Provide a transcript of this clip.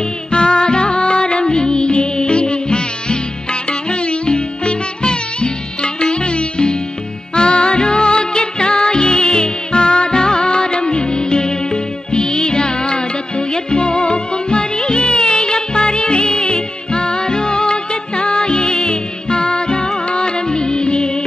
ஆதாரம் நீயே. ஆரோக்கியத்தாயே ஆதாரம் நீயே. தீராத துயர் போக்கும் மரியே எம் பரிவே. ஆரோக்கியத்தாயே ஆதாரம் நீயே.